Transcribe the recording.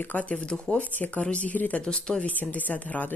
Випікати в духовці, яка розігріта до 180 градусів.